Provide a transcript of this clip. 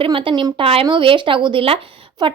ಮತ್ತು ನಿಮ್ಮ time waste ಆಗೋದಿಲ್ಲ.